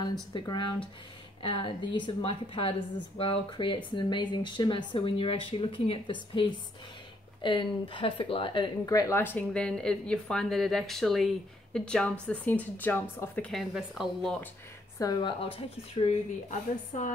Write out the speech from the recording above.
Into the ground. The use of mica powders as well creates an amazing shimmer, so when you're actually looking at this piece in perfect light, in great lighting, then you find that it jumps, the center jumps off the canvas a lot. So I'll take you through the other side.